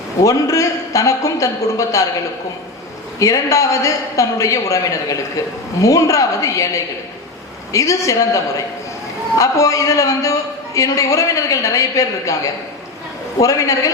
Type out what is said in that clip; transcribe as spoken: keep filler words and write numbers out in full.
ஒன்று தனக்கும் தன் குடும்பத்தார்களுக்கும், இரண்டாவது தன்னுடைய உறவினர்களுக்கு, மூன்றாவது ஏழைகளுக்கு. இது சிறந்த முறை. அப்போ இதுல வந்து என்னுடைய உறவினர்கள் நிறைய பேர் இருக்காங்க. உறவினர்கள்.